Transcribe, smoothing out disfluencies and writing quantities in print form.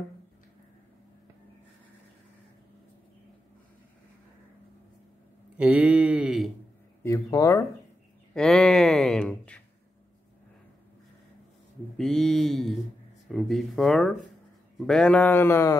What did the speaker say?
A, A for ant. B, B for banana.